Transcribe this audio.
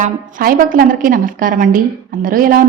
సాయి భక్తులందరికీ నమస్కారం అండి. అందరూ ఎలా